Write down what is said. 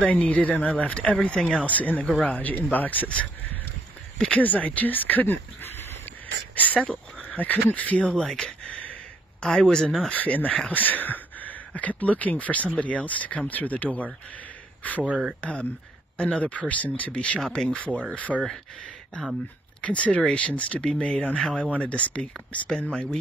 I needed, and I left everything else in the garage in boxes because I just couldn't settle. I couldn't feel like I was enough in the house. I kept looking for somebody else to come through the door, for another person to be shopping for considerations to be made on how I wanted to spend my week.